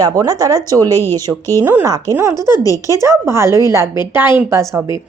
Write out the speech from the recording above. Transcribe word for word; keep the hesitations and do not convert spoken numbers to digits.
যাবো না, তারা চলেই এসো। কেনো না কেনো অন্তত দেখে যাও, ভালোই লাগবে, টাইম পাস হবে।